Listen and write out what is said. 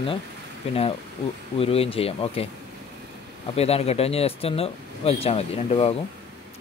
പിന്നെ ഊരുകയും ചെയ്യാം. ഓക്കെ, അപ്പോൾ ഇതാണ് കേട്ടോ. ഇനി ജസ്റ്റ് ഒന്ന് വലിച്ചാൽ മതി രണ്ട് ഭാഗവും.